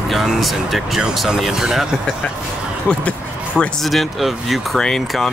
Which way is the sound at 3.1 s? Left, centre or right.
Centre.